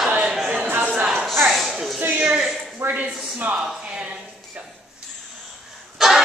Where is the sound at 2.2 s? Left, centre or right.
Centre.